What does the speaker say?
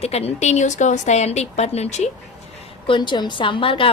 కంటిన్యూస్గా వస్తాయండి ఇప్పటి నుంచి. కొంచెం సమ్మర్.